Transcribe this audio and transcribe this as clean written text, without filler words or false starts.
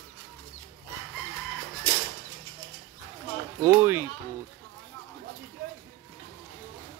Uy, put.